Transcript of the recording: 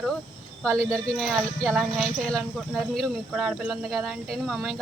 వాళ్ళిద్దరికి నేను ఎలా న్యాయం చేయాలనుకుంటున్నారు మీరు, మీకు కూడా ఆడపిల్ల ఉంది కదా అంటే మా అమ్మాయి.